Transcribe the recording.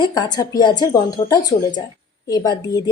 কাঁচা পেঁয়াজের গন্ধটা চলে যায়। এবার দিয়ে।